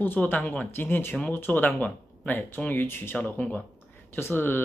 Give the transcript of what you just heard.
做单管，今天全部做单管，那也终于取消了混管，就是。